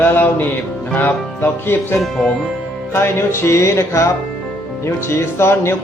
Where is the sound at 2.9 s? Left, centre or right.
Left.